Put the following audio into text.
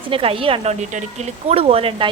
കൈ കണ്ടോണ്ടിട്ട് ഒരു കിളിക്കൂട് പോലെ ഉണ്ടായി.